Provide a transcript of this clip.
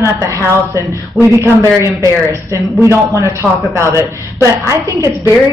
At the house, and we become very embarrassed and we don't want to talk about it. But I think it's very